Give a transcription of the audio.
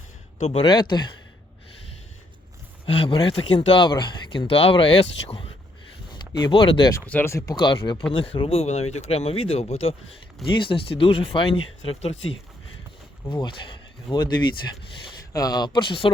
То берете Кентавра Есочку і або РДшку. Зараз я покажу. Я по них робив навіть окреме відео, бо то в дійсності дуже файні тракторці. Вот. От дивіться. Перше.